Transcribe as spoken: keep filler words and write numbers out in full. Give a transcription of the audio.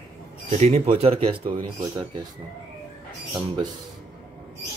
Jadi ini bocor guys tuh, ini bocor guys tuh. Tembus.